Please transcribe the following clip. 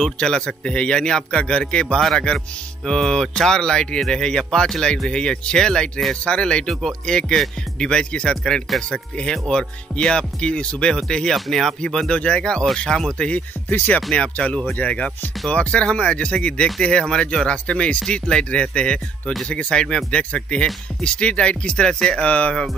Load चला सकते हैं। यानी आपका घर के बाहर अगर 4 लाइट रहे या 5 लाइट रहे या 6 लाइट रहे, सारे लाइटों को एक डिवाइस के साथ कनेक्ट कर सकते हैं और ये आपकी सुबह होते ही अपने आप ही बंद हो जाएगा और शाम होते ही फिर से अपने आप चालू हो जाएगा। तो अक्सर हम जैसे कि देखते हैं हमारे जो रास्ते में स्ट्रीट लाइट रहते हैं, तो जैसे कि साइड में आप देख सकते हैं स्ट्रीट लाइट किस तरह से।